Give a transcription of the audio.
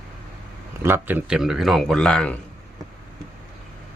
รับเต็มๆเลยพี่น้องบนล่าง